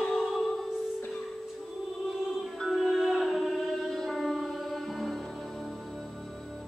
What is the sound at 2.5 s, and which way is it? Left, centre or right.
Music, centre.